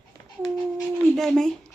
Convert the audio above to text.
อุ้ยได้ไหม